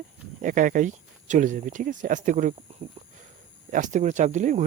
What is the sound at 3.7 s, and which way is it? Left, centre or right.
Speech, right.